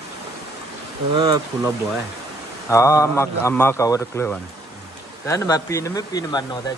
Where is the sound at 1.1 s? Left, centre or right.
Centre.